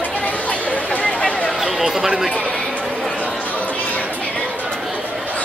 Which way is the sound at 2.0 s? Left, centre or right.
Centre.